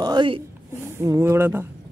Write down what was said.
मुंह बड़ा था।